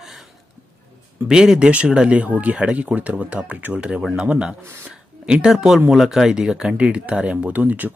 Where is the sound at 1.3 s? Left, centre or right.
Centre.